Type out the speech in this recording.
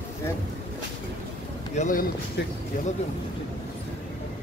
Yala yala düşecek. Yala diyorum düşecek.